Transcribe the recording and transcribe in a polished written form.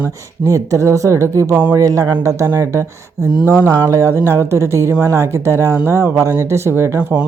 ഇനി എത്ര ദിവസം എടുക്കും ഈ പോംവഴിയെല്ലാം കണ്ടെത്താനായിട്ട്? ഇന്നോ നാളെയോ അതിനകത്തൊരു തീരുമാനമാക്കി തരാമെന്ന് പറഞ്ഞിട്ട് ശിവേട്ടൻ ഫോൺ.